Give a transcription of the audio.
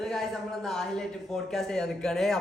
നമ്മളൊന്ന് ആഹിലായിട്ട് പോഡ്കാസ്റ്റ് ചെയ്യാൻ നിൽക്കുകയാണ്.